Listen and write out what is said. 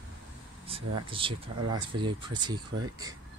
So I had to chip out the last video pretty quick.